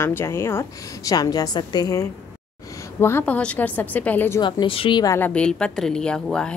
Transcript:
चाहें और शाम जा सकते हैं। वहाँ पहुंचकर सबसे पहले जो आपने श्री वाला बेलपत्र लिया हुआ है।